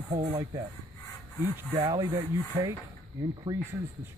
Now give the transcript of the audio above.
Pole like that. Each dally that you take increases the